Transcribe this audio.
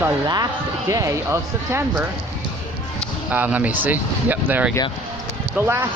The last day of September. Let me see. Yep, there we go. The last